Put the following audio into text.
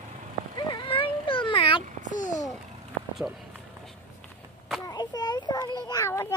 চল।